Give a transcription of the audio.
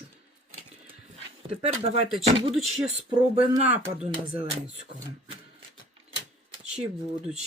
Тепер давайте, чи будуть ще спроби нападу на Зеленського? Чи будуть?